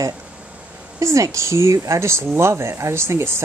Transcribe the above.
Isn't it cute? I just love it. I just think it's